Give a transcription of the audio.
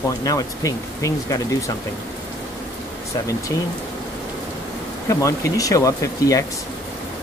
Point. Now it's pink. Pink's got to do something. 17. Come on, can you show up 50x?